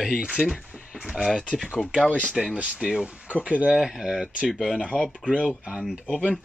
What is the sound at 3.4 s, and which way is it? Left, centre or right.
Speech, right.